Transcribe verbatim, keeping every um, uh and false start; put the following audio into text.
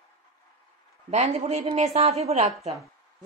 Ben de buraya bir mesafe bıraktım.